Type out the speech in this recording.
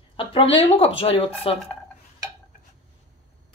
Отправляю лук обжариваться.